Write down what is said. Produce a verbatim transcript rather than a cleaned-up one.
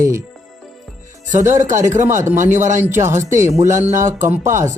सदर कार्यक्रमात मान्यवरांच्या हस्ते मुलांना कंपास.